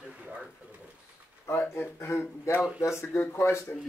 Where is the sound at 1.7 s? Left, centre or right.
Left.